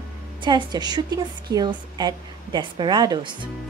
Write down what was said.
Test your shooting skills at Desperados.